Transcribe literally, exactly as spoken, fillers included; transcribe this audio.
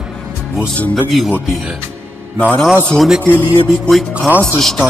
वो जिंदगी होती है। नाराज होने के लिए भी कोई खास रिश्ता।